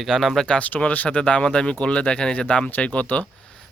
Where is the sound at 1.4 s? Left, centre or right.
Left.